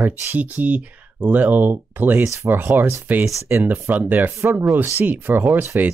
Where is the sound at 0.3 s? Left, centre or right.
Right.